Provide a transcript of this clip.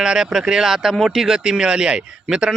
मिळणाऱ्या प्रक्रियेला आता मोठी गती मिळाली आहे. मित्रांनो.